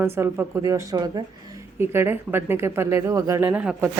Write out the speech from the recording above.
ಒಂದು ಸ್ವಲ್ಪ ಕುದಿಯೋಷ್ಟ್ರೊಳಗೆ ಈ ಕಡೆ ಬದ್ನೆಕಾಯಿ ಪಲ್ಯದ ಒಗ್ಗರಣೆನ ಹಾಕೋತಾ.